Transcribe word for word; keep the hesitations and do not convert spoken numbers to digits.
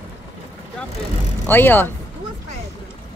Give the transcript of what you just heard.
Olha aí, ó. Duas pedras.